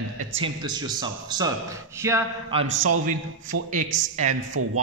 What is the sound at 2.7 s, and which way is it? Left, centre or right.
Speech, right.